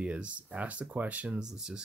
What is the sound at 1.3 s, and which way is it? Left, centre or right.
Speech, centre.